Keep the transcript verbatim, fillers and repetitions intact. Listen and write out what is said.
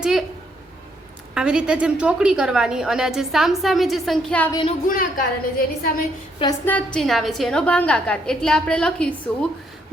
જે આવી રીતે જેમ ચોકડી કરવાની અને આ જે સામ સામે જે સંખ્યા આવે એનો ગુણાકાર અને જેની સામે પ્રશ્નાર્થ ચિહ્ન આવે છે એનો ભાગાકાર. એટલે આપણે લખીશું.